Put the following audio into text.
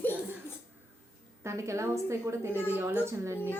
తనకి ఎలా వస్తాయి కూడా తెలియదు ఈ ఆలోచనలన్నీ.